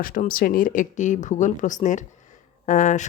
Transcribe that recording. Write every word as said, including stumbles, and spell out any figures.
অষ্টম শ্রেণীর একটি ভূগোল প্রশ্নের।